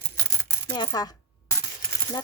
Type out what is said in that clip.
เนี่ยค่ะ